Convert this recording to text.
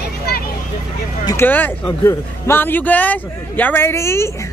You good? I'm good. Mom, you good? You all ready to eat?